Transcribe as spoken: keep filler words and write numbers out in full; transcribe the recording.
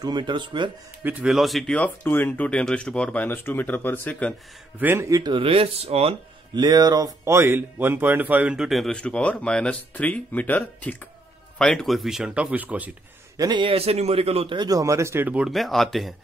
Two meter square with velocity of two into ten raise to power minus two meter per second when it rest on layer of oil one point five into ten raise to power minus three meter thick. Find coefficient of viscosity. यानी ये ऐसे numerical होते हैं जो हमारे state board में आते हैं।